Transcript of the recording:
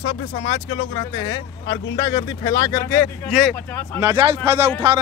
सभ्य समाज के लोग रहते हैं और गुंडागर्दी फैला करके ये नाजायज फायदा उठा रहे।